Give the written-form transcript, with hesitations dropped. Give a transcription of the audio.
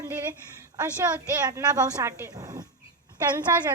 दिले असे होते अण्णाभाऊ साठे. त्यांचा.